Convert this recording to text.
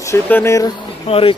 শয়তানের আর।